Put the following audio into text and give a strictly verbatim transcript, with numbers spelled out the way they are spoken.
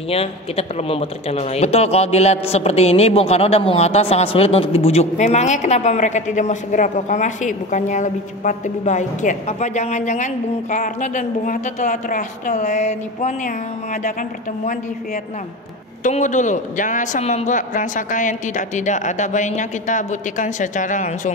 Kita perlu membuat rencana lain. Betul, kalau dilihat seperti ini, Bung Karno dan Bung Hatta sangat sulit untuk dibujuk. Memangnya kenapa mereka tidak mau segera proklamasi? Bukannya lebih cepat lebih baik ya? Apa jangan-jangan Bung Karno dan Bung Hatta telah terhasut oleh Nippon yang mengadakan pertemuan di Vietnam? Tunggu dulu, jangan asal membuat prasangka yang tidak-tidak. Ada baiknya kita buktikan secara langsung.